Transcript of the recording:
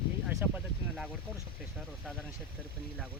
ही अशा पद्धतीनं लागवड करू शकते. सर्वसाधारण शेतकरी पण ही लागवड.